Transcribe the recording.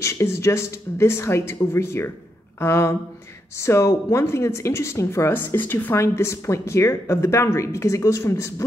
Is just this height over here. So one thing that's interesting for us is to find this point here of the boundary, because it goes from this blue